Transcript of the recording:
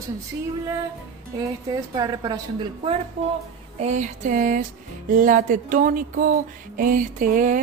Sensible, este es para reparación del cuerpo, este es latte tónico, este